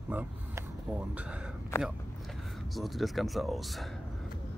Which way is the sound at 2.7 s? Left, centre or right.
Centre.